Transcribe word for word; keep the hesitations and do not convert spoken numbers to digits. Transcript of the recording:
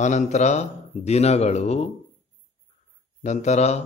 ಆನಂತರ ದಿನಗಳು, ನಂತರ.